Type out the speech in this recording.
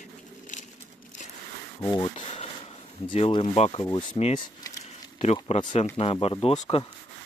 Вот. Делаем баковую смесь. 3% бордоска.